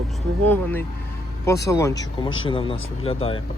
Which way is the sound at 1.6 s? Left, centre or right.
Centre.